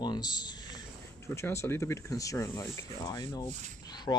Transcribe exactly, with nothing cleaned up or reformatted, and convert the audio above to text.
Ones to just a little bit concerned, like I know.